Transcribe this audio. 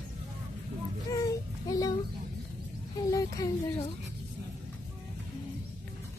Hi, hello. Hello, kangaroo.